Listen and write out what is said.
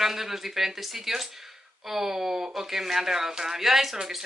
En los diferentes sitios o que me han regalado para Navidades o lo que sea.